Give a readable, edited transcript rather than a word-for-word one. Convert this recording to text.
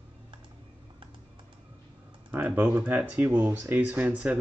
All right, Boba Pat T-Wolves, Ace Fan 7.